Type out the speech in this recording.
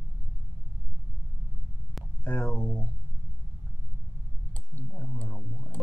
L, an L or a 1.